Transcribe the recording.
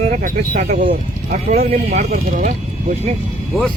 Factory start ಆಗೋದು. ಅಷ್ಟ್ರೊಳಗೆ ನಿಮ್ಗೆ ಮಾಡ್ತಾರೆ ಸರ್ ಅವ್ರ ಘೋಷಣೆ.